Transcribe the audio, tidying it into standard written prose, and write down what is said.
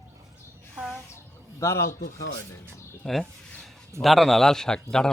দাঁড়াও তো খাওয়াই নাই। হ্যাঁ, ডাটা না, লাল শাক ডাটা।